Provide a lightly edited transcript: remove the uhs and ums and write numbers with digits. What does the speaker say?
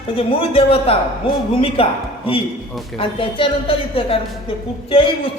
म्हणजे मूळ देवता, मूळ भूमिका ही. आणि त्याच्यानंतर इथे, कारण ते कुठच्याही.